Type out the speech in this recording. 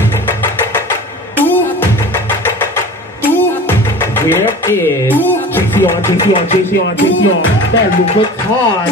Where is JC on, JC on, JC on, JC on? That Louboutin.